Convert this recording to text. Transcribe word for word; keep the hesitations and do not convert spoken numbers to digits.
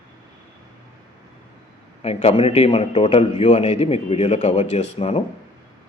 And community మన total view అనేది మీకు వీడియోలో కవర్ చేస్తున్నాను.